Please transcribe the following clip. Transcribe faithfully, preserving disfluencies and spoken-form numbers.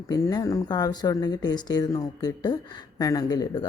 പിന്നെ നമുക്ക് ആവശ്യമുണ്ടെങ്കിൽ ടേസ്റ്റ് ചെയ്ത് നോക്കിയിട്ട് വേണമെങ്കിൽ ഇടുക.